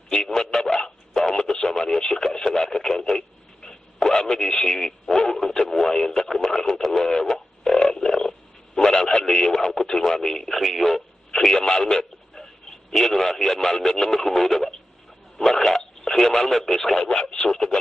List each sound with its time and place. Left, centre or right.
0.1 s telephone: centre
4.7 s radio: centre
11.3 s a sound: centre
12.9 s radio: centre
17.0 s radio: left